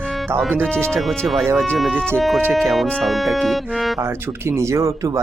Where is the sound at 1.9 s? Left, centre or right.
Right.